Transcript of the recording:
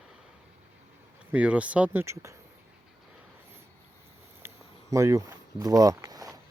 Мій розсадничок. Маю два.